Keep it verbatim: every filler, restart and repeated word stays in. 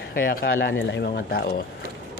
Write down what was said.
Kaya akala nila yung mga tao.